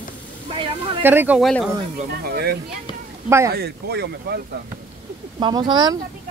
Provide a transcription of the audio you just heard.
Vaya, vamos a ver. Qué rico huele, Ay, vamos a ver. Vaya. Ay, el pollo me falta. Vamos a ver.